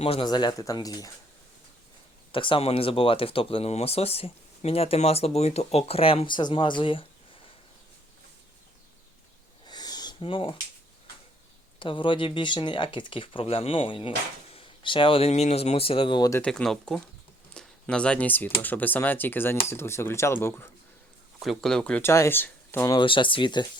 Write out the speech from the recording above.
Можна заляти там дві. Так само не забувати в топленому насосі міняти масло, бо він то окремо все змазує. Ну, та вроді більше ніяких таких проблем. Ну, ще один мінус: мусили виводити кнопку на заднє світло, щоб саме тільки заднє світло все включало, бо коли включаєш, то воно лише світить.